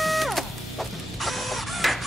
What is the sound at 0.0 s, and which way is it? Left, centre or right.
Printer, centre.